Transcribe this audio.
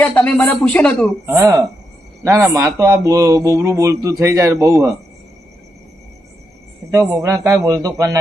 તમે મને પૂછ્યું નતું. હા. ના ના, માર તો આ બોબરું બોલતું થઈ જાય બહુ. હ. એ તો બોબડા કાંઈ બોલતો કર.